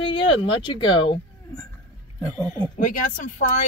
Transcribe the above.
you and let you go. No. We got some fries.